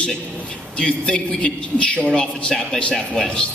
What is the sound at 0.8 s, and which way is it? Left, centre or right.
A man's voice, left.